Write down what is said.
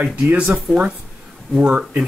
Ideas of Forth were